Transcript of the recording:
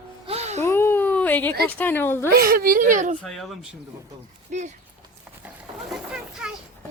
Uuu, Ege kaç tane oldu? Bilmiyorum. Evet, sayalım şimdi bakalım. Bir. Sen say.